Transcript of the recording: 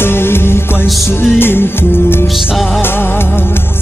悲观世音菩萨。